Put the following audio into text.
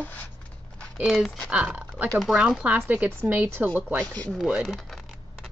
Is like a brown plastic. It's made to look like wood.